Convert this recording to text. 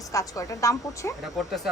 কাজ করে। এটার দাম পড়ছে? এটা পড়তেছে।